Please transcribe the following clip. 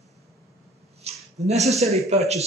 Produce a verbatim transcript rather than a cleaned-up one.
The necessary purchase.